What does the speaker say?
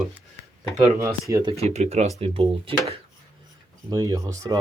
Тепер у нас є такий прекрасний болтик. Ми його сразу.